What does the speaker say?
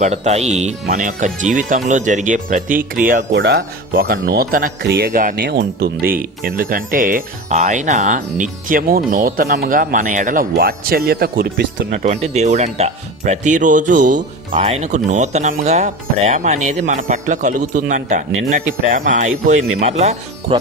పడతాయి. మన యొక్క జీవితంలో జరిగే ప్రతి క్రియ కూడా ఒక నూతన క్రియగానే ఉంటుంది. ఎందుకంటే ఆయన నిత్యము నూతనంగా మన ఎడల వాత్సల్యత కురిపిస్తున్నటువంటి దేవుడంట. ప్రతిరోజు ఆయనకు నూతనంగా ప్రేమ అనేది మన పట్ల కలుగుతుందంట. నిన్నటి ప్రేమ అయిపోయింది, మరలా